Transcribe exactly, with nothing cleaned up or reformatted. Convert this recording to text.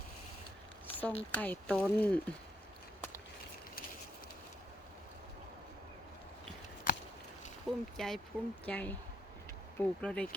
ส่องใต้ต้น ภูมิใจภูมิใจ ปลูกเราได้